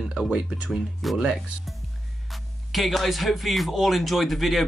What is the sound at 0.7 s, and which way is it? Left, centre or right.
Speech, centre.